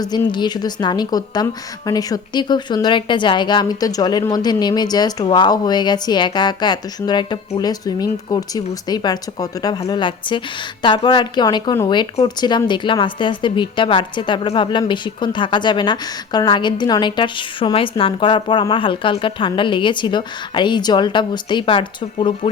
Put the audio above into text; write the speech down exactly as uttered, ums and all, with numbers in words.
দিন গিয়ে শুধু স্নানই করতাম। মানে সত্যিই খুব সুন্দর একটা জায়গা। আমি তো জলের মধ্যে নেমে জাস্ট ওয়াও হয়ে গেছি, একা একা এত সুন্দর একটা পুলে সুইমিং করছি, বুঝতেই পারছো কতটা ভালো লাগছে। তারপর আর কি অনেকক্ষণ ওয়েট করছিলাম, দেখলাম আস্তে আস্তে ভিড়টা বাড়ছে। তারপরে ভাবলাম বেশিক্ষণ থাকা যাবে না, কারণ আগের দিন অনেকটা সময় স্নান করার পর আমার হালকা হালকা ঠান্ডা লেগেছিলো। আর এই জলটা বুঝতেই পারছো পুরোপুরি।